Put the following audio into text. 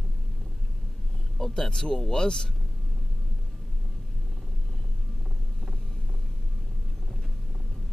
Oh, that's who it was.